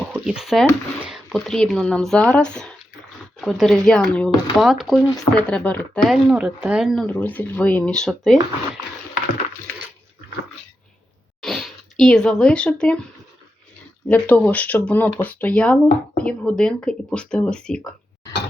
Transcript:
І все потрібно нам зараз такою дерев'яною лопаткою, все треба ретельно, ретельно, друзі, вимішати. І залишити для того, щоб воно постояло півгодинки і пустило сік.